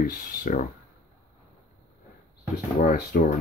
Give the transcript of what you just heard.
So it's just a way of storing.